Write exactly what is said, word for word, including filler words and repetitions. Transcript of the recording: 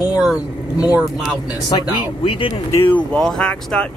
More, more loudness. Like no we, we didn't do wallhacks dot.